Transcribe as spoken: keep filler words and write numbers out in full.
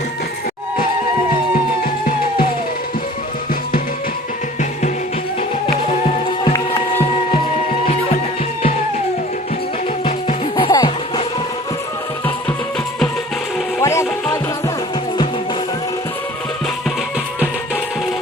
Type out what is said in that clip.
পরে।